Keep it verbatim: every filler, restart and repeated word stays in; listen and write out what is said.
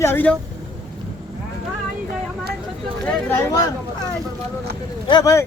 આવી જાઓ. ડ્રાઈવર, એ ભાઈ.